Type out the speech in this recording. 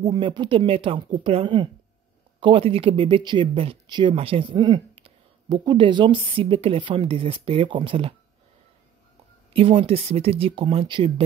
Mais pour te mettre en couple, hein, quand on va te dire que bébé, tu es belle, tu es machin. Beaucoup des hommes ciblent que les femmes désespérées comme ça là. Ils vont te cibler, te dire comment tu es belle.